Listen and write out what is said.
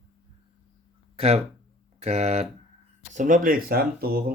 ครับ ก็สำหรับเลขสามตัวของ